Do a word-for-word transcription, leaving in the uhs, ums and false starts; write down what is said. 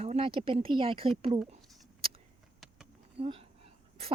น่าจะเป็นที่ยายเคยปลูก